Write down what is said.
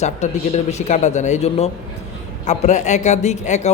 4টা টিকিটের বেশি কাটা যায় না। এই জন্য আপনারা একাধিক অ্যাকাউন্ট।